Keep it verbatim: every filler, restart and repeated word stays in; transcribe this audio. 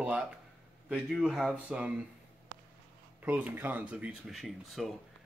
Overlap, they do have some pros and cons of each machine. So.